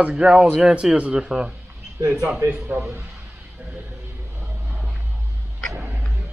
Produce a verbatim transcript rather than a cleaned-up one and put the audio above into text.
I almost guarantee it's a different room. It's on Facebook probably.